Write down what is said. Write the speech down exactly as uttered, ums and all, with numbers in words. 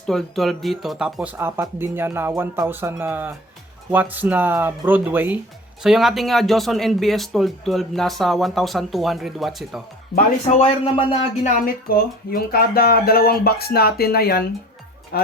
twelve twelve dito, tapos apat din yan na one thousand na watts na Broadway. So yung ating uh, Joson N B S twelve twelve nasa one thousand two hundred watts ito. Bali sa wire naman na ginamit ko, yung kada dalawang box natin na yan,